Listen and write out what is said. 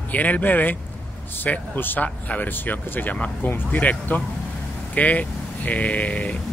Y en el bebé se usa la versión que se llama Coombs directo, que